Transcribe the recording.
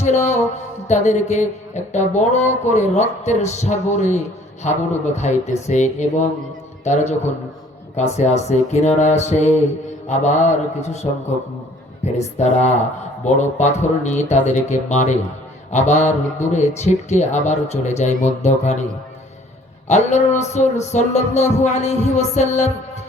ছিল, তাদেরকে একটা বড় করে রক্তের সাগরে হাবুডুবু খাইতেছে এবং তারা যখন কাছে আসে, কিনারা আসে, আবার কিছু সংখ্যক ফেরেশতারা বড় পাথর নিয়ে তাদেরকে মারে, আবার দূরে ছিটকে আবার চলে যায় মধ্যখানে। আল্লাহর রাসূল সাল্লাল্লাহু আলাইহি ওয়াসাল্লাম।